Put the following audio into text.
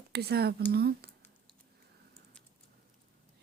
Güzel bunun.